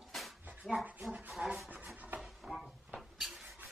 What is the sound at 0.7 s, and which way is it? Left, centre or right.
Pant, centre.